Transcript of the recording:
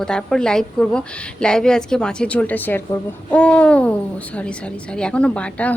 তারপর লাইভ করব। লাইভে আজকে মাছের ঝোলটা শেয়ার করব। ও sorry sorry sorry, এখনও বাটা।